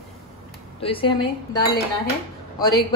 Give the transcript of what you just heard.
तो इसे हमें डाल लेना है और एक।